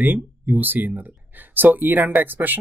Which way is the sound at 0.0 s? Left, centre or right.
Right.